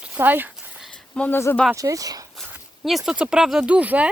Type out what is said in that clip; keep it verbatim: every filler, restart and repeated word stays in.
Tutaj można zobaczyć. Nie jest to co prawda duże,